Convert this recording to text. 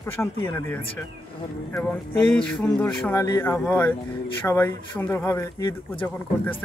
প্রশান্তি এনে দিয়েছে এবং এই সুন্দর সোনালি আবহাওয়ায় সবাই সুন্দরভাবে ঈদ উদযাপন করতেছে।